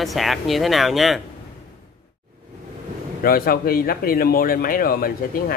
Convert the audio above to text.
Sạc như thế nào nha. Rồi sau khi lắp cái dynamo lên máy rồi mình sẽ tiến hành.